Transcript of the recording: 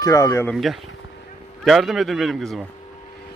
Kiralayalım gel. Yardım edin benim kızıma.